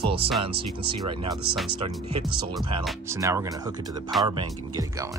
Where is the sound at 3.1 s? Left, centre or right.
Centre.